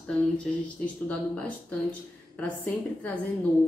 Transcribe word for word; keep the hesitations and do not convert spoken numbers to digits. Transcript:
A gente tem estudado bastante para sempre trazer novo.